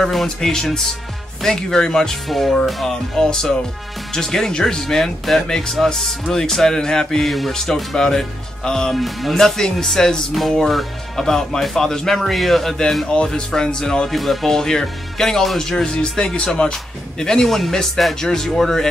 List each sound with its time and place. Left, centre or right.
0.0 s speech: centre
8.9 s speech: centre
14.1 s speech: centre
15.8 s speech: centre